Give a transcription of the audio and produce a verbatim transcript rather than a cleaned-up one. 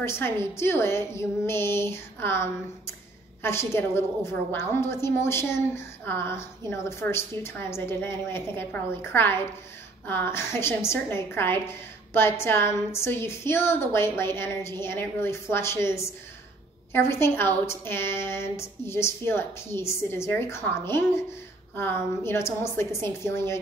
First time you do it, you may um, actually get a little overwhelmed with emotion. Uh, you know, the first few times I did it anyway, I think I probably cried. Uh, actually, I'm certain I cried. But um, so you feel the white light energy, and it really flushes everything out, and you just feel at peace. It is very calming. Um, you know, it's almost like the same feeling you